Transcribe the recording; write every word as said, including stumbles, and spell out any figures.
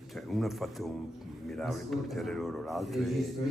Cioè, uno ha fatto un miracolo, il portiere loro, l'altro è